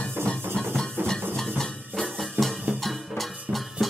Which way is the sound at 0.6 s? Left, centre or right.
Left.